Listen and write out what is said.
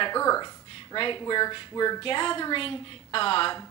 Earth, right? We're gathering.